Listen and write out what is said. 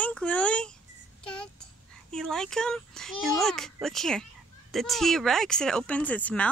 Think, Lily? Good. You like them? Yeah. And look here. The T-Rex, it opens its mouth.